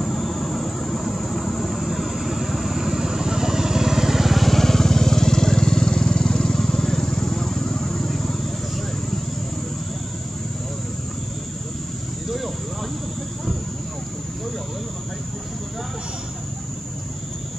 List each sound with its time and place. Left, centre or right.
0.0 s vehicle: centre